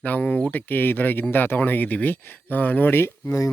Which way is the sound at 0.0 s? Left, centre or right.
Left.